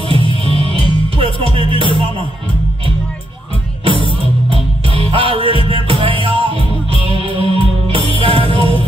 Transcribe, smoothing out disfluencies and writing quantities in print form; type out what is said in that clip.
Well, it's gonna be a good year, mama. I really been playing on that old.